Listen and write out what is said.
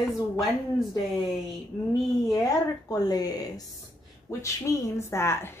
It's Wednesday, miércoles, which means that